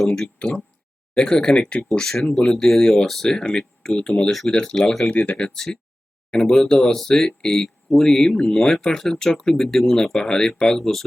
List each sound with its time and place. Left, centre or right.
1.1 s speech: centre
1.9 s speech: centre